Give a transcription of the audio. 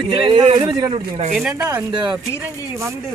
எதை வச்சு கண்டுபிடிச்சீங்களா? என்னன்னா அந்த பீரங்கி வந்து.